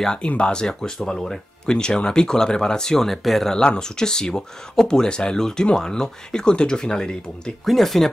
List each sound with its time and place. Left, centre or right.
0.0 s speech: centre
3.5 s speech: centre
7.6 s speech: centre